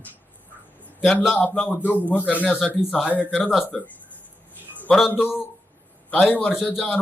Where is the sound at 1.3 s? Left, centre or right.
Centre.